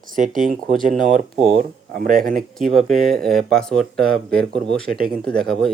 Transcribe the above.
Setting খুঁজে নেওয়ার পর আমরা এখানে কিভাবে পাসওয়ার্ডটা বের করব সেটা কিন্তু দেখাবো।